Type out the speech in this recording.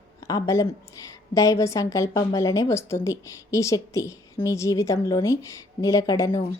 ఆ బలం దైవ సంకల్పం వల్లనే వస్తుంది. ఈ శక్తి మీ జీవితంలోని నిలకడను.